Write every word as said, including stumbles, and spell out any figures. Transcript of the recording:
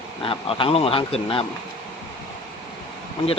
นะครับ เอาทั้งลงเอาทั้งขึ้นนะครับ มันจะ